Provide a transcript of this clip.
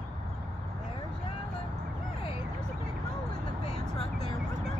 There's Yellow. Hey, there's a big hole in the fence right there. Where'd that